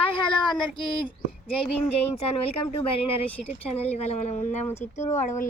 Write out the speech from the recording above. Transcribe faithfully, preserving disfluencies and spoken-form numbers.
Hi hello అందరికీ, జై భీమ్, జై Insaan. Welcome to Bairi Naresh YouTube channel. ఇవాళ మనం ఉన్నాము చిత్తూరు అడవుల్లో.